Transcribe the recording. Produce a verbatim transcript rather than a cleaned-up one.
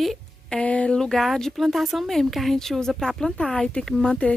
É lugar de plantação mesmo, que a gente usa pra plantar. E tem que manter.